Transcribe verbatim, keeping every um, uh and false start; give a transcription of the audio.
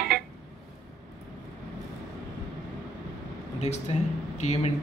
देखते हैं T M N.